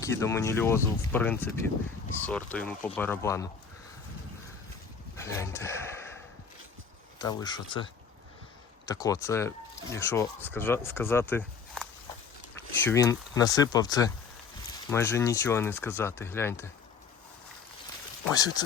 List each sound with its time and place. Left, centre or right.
0.0 s speech: centre
5.2 s speech: centre
7.2 s speech: centre
8.9 s speech: centre
18.3 s speech: centre